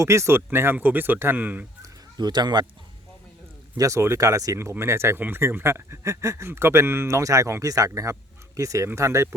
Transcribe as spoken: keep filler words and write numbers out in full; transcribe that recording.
พิสุทธิ์นะครับครูพิสุทธิ์ท่าน อยู่จังหวัด ยโสหรือกาฬสินธุ์ผมไม่แน่ใจผมลืมละ ก็เป็นน้องชายของพี่ศักดิ์นะครับ พี่เสมท่านได้